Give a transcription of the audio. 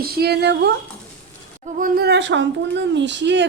মিশিয়ে নেব। বন্ধুরা, সম্পূর্ণ মিশিয়ে।